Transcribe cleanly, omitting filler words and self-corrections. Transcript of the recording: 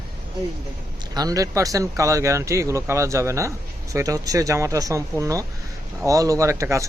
এই দেখেন। 100% colour guarantee, এগুলো কালার যাবে না। সো এটা হচ্ছে জামাটা সম্পূর্ণ অল ওভার একটা কাজ।